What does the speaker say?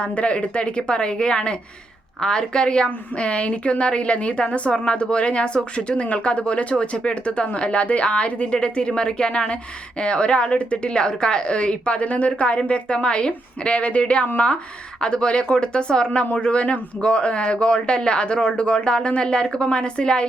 ചന്ദ്ര എടുത്തടിക്ക് പറയുകയാണ്, ആർക്കറിയാം, എനിക്കൊന്നും അറിയില്ല, നീ തന്ന സ്വർണ്ണം അതുപോലെ ഞാൻ സൂക്ഷിച്ചു, നിങ്ങൾക്ക് അതുപോലെ ചോദിച്ചപ്പോൾ എടുത്ത് തന്നു, അല്ലാതെ ആരിതിന്റെ ഇടയിൽ തിരിമറിക്കാനാണ്, ഒരാളെടുത്തിട്ടില്ല. ഇപ്പം അതിൽ നിന്നൊരു കാര്യം വ്യക്തമായി, രേവതിയുടെ അമ്മ അതുപോലെ കൊടുത്ത സ്വർണം മുഴുവനും ഗോൾഡല്ല, അത് റോൾഡ് ഗോൾഡ് ആണെന്ന് എല്ലാവർക്കും ഇപ്പം മനസ്സിലായി.